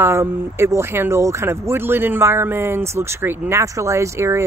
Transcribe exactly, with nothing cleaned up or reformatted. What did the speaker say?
Um, it will handle kind of woodland environments, looks great in naturalized areas.